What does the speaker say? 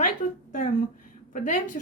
Тут тему. Подивимося.